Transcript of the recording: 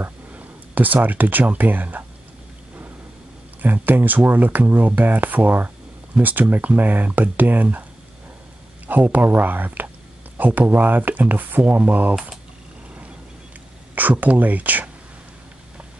Decided to jump in. And things were looking real bad for Mr. McMahon, but then hope arrived. Hope arrived in the form of Triple H.